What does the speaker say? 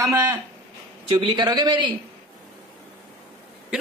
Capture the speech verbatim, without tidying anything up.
है, चुगली करोगे मेरी?